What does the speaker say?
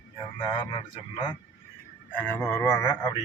இங்கேருந்து ஹார்ன் அடித்தோம்னா அங்கேருந்து வருவாங்க. அப்படி.